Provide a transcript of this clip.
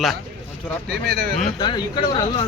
ಅಲ್ಲ.